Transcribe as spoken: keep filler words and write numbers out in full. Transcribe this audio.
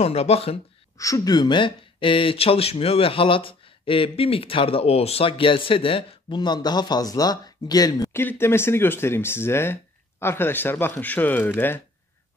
Sonra bakın şu düğme e, çalışmıyor ve halat e, bir miktarda olsa gelse de bundan daha fazla gelmiyor. Kilitlemesini göstereyim size. Arkadaşlar bakın şöyle.